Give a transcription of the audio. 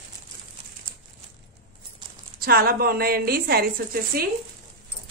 చాలా బాగున్నాయండి శారీస్ వచ్చేసి.